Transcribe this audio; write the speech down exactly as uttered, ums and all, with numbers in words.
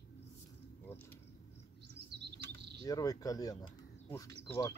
Вот. Первое колено. Пушки квак.